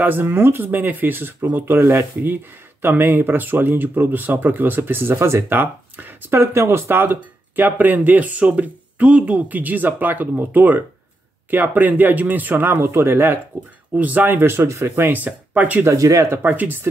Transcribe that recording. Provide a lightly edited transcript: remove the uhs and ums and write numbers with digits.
Traz muitos benefícios para o motor elétrico e também para a sua linha de produção, para o que você precisa fazer, tá? Espero que tenham gostado. Quer aprender sobre tudo o que diz a placa do motor? Quer aprender a dimensionar motor elétrico? Usar inversor de frequência? Partida direta, partida